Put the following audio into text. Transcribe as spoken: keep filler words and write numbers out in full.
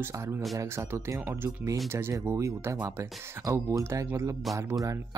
Army वगैरह के साथ होते हैं और जो मेन जज है वो भी होता है वहाँ पे। और वो बोलता है कि मतलब बाहर बुला।